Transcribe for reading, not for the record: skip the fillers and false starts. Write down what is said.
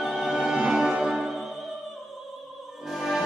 (no speech)